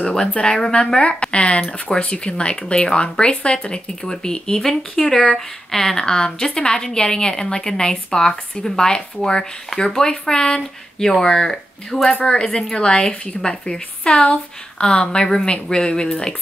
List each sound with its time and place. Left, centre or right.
0.0 s speech: centre